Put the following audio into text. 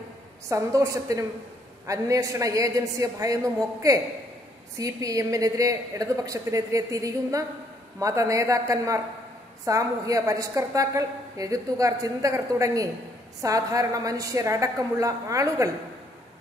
സന്തോഷത്തിനും അന്വേഷണ ഏജൻസിയെ ഭയന്നുമൊക്കെ CPM-നെതിരെ, ഇടതുപക്ഷത്തിനെതിരെ തിരിയുന്ന മതനേതാക്കന്മാർ, സാമൂഹ്യ പരിഷ്കർത്താക്കൾ, എഴുത്തുകാർ, ചിന്തകർ തുടങ്ങി സാധാരണ മനുഷ്യരടക്കമുള്ള ആളുകൾ.